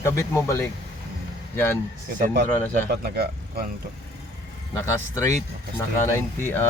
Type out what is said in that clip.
Kabit mo balik. Yan, sentro na siya. Dapat naka kuan to. Naka straight, naka 90.